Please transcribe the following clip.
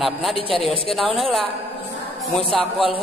Handapna dicarioskeun naon heula? Musakol.